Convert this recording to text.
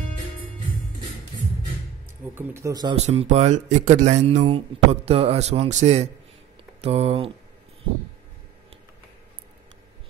Okay મિત્રો, સાવ simple એક જ લાઇનનું ફક્ત આ સોંગ છે. તો.